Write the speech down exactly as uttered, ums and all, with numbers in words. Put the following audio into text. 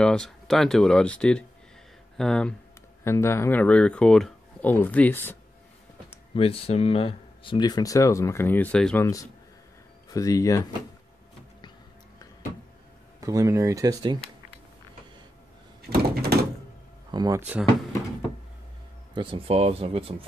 Guys, don't do what I just did. Um, and uh, I'm gonna re-record all of this with some uh, some different cells. I'm not gonna use these ones for the uh, preliminary testing. I might uh, I've got some fives and I've got some